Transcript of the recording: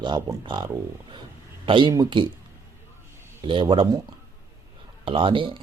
ఉంటారు. టైంకి లేవడము, అలానే.